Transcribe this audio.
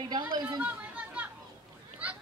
Don't lose him.